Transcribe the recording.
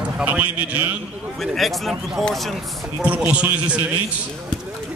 Tamanho mediano, with excellent proportions, com proporções excelentes.